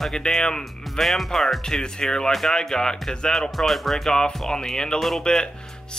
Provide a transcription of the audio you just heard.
like a damn vampire tooth here like I got, because that'll probably break off on the end a little bit.